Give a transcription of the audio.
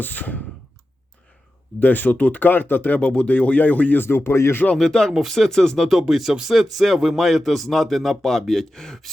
Десь отут карта, треба буде його. Я його їздив, проїжджав. Не дармо, все це знадобиться, все це ви маєте знати на пам'ять.